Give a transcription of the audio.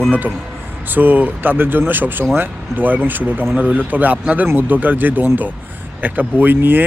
অন্যতম। সো তাদের জন্য সবসময় দোয়া এবং শুভকামনা রইল। তবে আপনাদের মধ্যকার যে দ্বন্দ্ব, একটা বই নিয়ে।